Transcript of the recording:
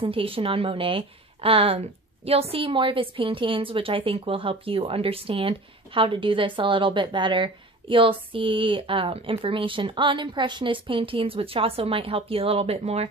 Presentation on Monet. You'll see more of his paintings, which I think will help you understand how to do this a little bit better. You'll see information on Impressionist paintings, which also might help you a little bit more.